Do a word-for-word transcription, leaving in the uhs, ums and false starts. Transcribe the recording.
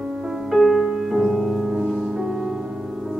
(no speech)